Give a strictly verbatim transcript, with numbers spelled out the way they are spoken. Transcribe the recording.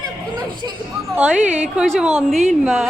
Bunun jelibon. Ay, kocaman değil mi?